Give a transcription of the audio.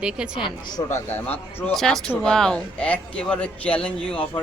দেখেছেন? 800 টাকায় মাত্র। Just wow. একেবারে চ্যালেঞ্জিং অফার।